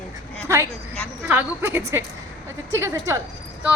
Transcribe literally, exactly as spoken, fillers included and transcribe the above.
ভাই হাগু পেয়েছে। আচ্ছা ঠিক আছে, চল। তো।